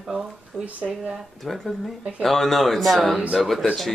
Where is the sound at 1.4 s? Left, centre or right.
Centre.